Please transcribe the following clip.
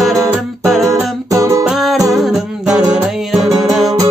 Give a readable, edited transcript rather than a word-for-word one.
Pararam, pararam, pam, pararam, dararairaram.